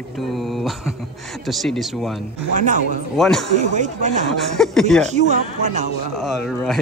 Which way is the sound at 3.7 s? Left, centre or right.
Right.